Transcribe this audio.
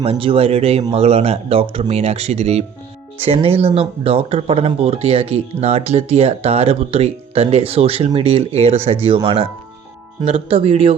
മഞ്ജു വാര്യരുടെയും മകളാണ് ഡോക്ടർ മീനാക്ഷി ദിലീപ്. ചെന്നൈയിൽ നിന്നും ഡോക്ടർ പഠനം പൂർത്തിയാക്കി നാട്ടിലെത്തിയ താരപുത്രി തന്റെ സോഷ്യൽ മീഡിയയിൽ ഏറെ സജീവമാണ്. നൃത്ത വീഡിയോ.